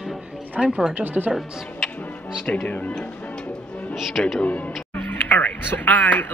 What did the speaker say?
It's time for our Just Desserts. Stay tuned. Stay tuned. All right, so I